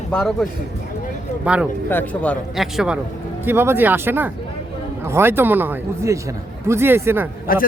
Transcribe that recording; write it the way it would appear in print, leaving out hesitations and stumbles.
12 কইছি। 12? 112। 112। কি বাবা জি আসে না? হয়তো মনে হয়। বুঝিয়েছে না। বুঝি আইছে না। আচ্ছা।